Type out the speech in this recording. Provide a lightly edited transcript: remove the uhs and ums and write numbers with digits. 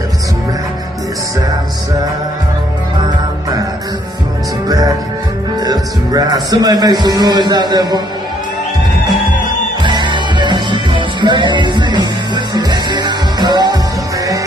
Left to right, yeah, side to side, my mind, front to back, left to right. Somebody make some noise out there for me. Crazy.